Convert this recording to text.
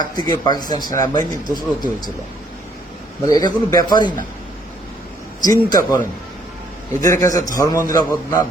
থেকে পাকিস্তান সেনাবাহিনীর দোসর হতে হয়েছিল। মানে এটা কোনো ব্যাপারই না। চিন্তা করেন, এদের কাছে ধর্ম নিরাপদ না।